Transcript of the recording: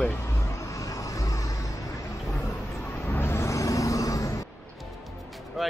Alright